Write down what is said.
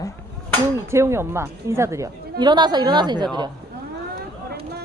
재용이 엄마 인사드려. 일어나서 인사드려.